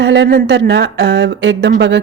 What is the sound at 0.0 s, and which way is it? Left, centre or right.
A woman's voice, right.